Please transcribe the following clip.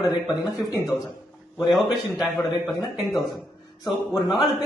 Rate பாத்தீங்கன்னா 15,000. ஒரு evaporation டேங்கோட rate பாத்தீங்கன்னா 10,000. ஸோ ஒரு 4 பேர்.